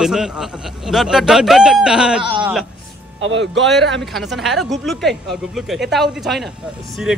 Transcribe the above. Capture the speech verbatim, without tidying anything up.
ल अब गएर हामी खानासाना खाएर घुप्लुक्कै घुप्लुक्कै यताउति छैन। सिरे।